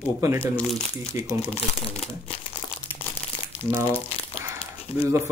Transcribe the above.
Open it and we will see कि कौन कौन से इसमें होता है। Now this is the